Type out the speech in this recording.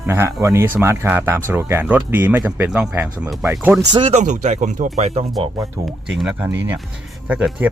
นะฮะวันนี้สมาร์ทคาร์ตามสโลแกนรถดีไม่จำเป็นต้องแพงเสมอไป คนซื้อต้องถูกใจคนทั่วไปต้องบอกว่าถูกจริงและคันนี้เนี่ย ถ้าเกิดเทียบ